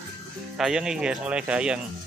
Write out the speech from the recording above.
Gayeng iki guys, mulai gayeng.